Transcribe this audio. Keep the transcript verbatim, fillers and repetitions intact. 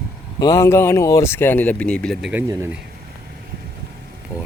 Mga hanggang anong oras kaya nila binibilad na ganyan, ano eh?